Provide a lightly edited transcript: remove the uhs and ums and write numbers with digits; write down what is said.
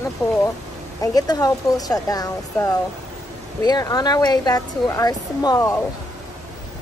The pool and get the whole pool shut down. So we are on our way back to our small.